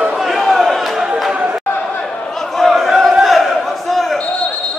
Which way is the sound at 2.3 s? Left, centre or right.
Centre.